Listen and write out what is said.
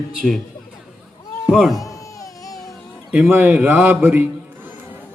છે, પણ એમાં એ રાહબરી.